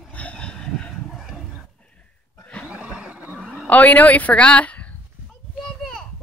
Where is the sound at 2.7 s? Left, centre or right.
Centre.